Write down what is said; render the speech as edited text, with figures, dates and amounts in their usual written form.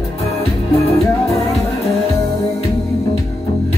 Yang.